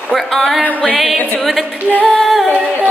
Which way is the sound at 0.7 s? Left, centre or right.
Left.